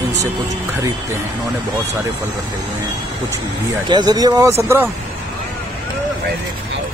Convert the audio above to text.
इनसे कुछ खरीदते हैं। इन्होंने बहुत सारे फल रखे हुए हैं, कुछ लिया। कैसे दिए बाबा संतरा?